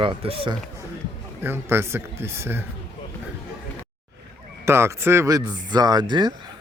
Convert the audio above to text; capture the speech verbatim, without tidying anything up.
Гратися. І он песик пісяє. Так, це вид ззаді.